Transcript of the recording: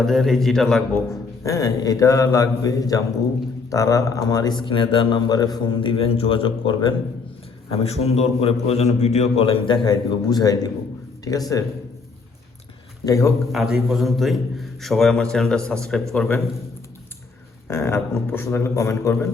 যাদের এই যেটা লাগবো, হ্যাঁ এটা লাগবে জাম্বু, তারা আমার স্ক্রিনে দেওয়া নাম্বারে ফোন দিবেন, যোগাযোগ করবেন। আমি সুন্দর করে প্রয়োজনে ভিডিও কল আমি দেখাই দিব, বুঝাই দিব, ঠিক আছে? যাই হোক, আজ এই পর্যন্তই। সবাই আমার চ্যানেলটা সাবস্ক্রাইব করবেন, হ্যাঁ, আর কোনো প্রশ্ন থাকলে কমেন্ট করবেন।